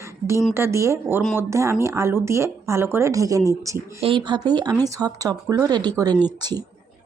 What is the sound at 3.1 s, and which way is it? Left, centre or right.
Speech, right.